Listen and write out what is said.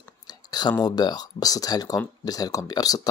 Crème au beurre بسطتها لكم، درتها لكم بأبسط.